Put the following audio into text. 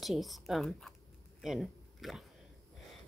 Teeth, and yeah.